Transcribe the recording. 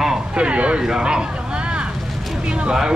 哦，这里而已啦哈。来。